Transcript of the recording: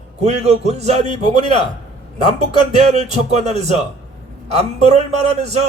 9.19 군사합의 복원이나 남북 간 대화를 촉구한다면서 안보를 말하면서.